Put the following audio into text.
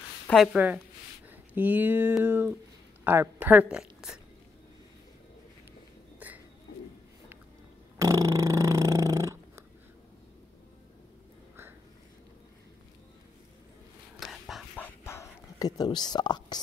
Piper, you are perfect. Look at those socks.